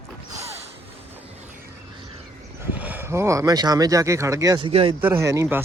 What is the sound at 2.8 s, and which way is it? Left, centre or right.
Speech, centre.